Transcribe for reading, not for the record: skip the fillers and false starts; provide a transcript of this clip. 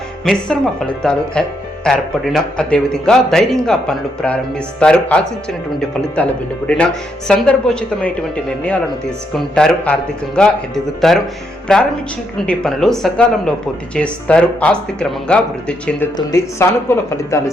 మిశ్రమ ఫలితాలు ఏర్పడిన అదేవిధంగా ధైర్యంగా పనులు ప్రారంభిస్తారు. ఆశించినటువంటి ఫలితాలు వెలువడిన సందర్భోచితమైనటువంటి నిర్ణయాలను తీసుకుంటారు. ఆర్థికంగా ఎదుగుతారు. ప్రారంభించినటువంటి పనులు సకాలంలో పూర్తి చేస్తారు. ఆస్తి క్రమంగా వృద్ధి చెందుతుంది. సానుకూల ఫలితాలు.